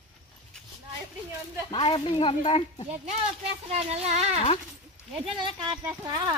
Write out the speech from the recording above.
நான் எப்படி இங்க வந்தேன்? என்ன பேசுறா நல்லா? என்ன நல்லா பேசுறா?